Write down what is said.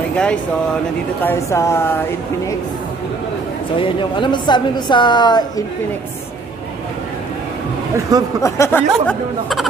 Hey guys, so nandito tayo sa Infinix. So yan yung, ano masasabi ko sa Infinix? Ano ba?